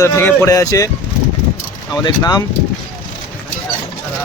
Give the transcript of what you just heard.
ভেঙে পড়ে আছে আমাদের গ্রাম।